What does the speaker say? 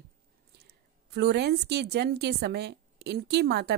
Florence के जन्म के समय इनके माता